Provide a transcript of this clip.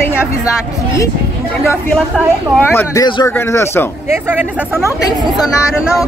Sem avisar aqui, entendeu? A fila tá enorme. Uma desorganização. Desorganização, não tem funcionário, não.